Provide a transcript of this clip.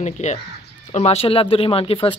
किया है। और माशाल्लाह अब्दुलरहमान की फर्स्ट।